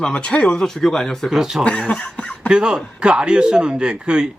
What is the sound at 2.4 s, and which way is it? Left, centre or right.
A man's voice, centre.